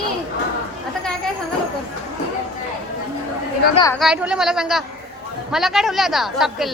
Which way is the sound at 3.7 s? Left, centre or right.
Centre.